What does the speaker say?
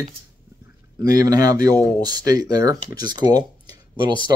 They even have the old state there, which is cool. Little star.